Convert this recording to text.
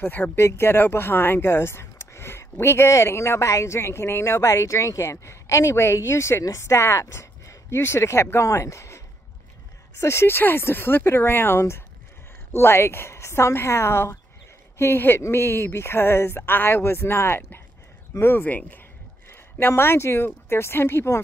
With her big ghetto behind goes, "We good, ain't nobody drinking, ain't nobody drinking. Anyway, you shouldn't have stopped. You should have kept going." So she tries to flip it around like somehow he hit me because I was not moving. Now, mind you, there's 10 people in